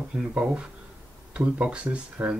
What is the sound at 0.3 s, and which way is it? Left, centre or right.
Speech, centre.